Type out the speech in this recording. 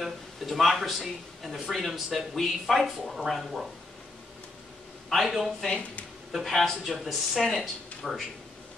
The democracy and the freedoms that we fight for around the world. I don't think the passage of the Senate version